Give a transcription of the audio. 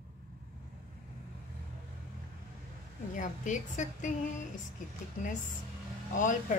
ये आप देख सकते हैं इसकी थिकनेस ऑल।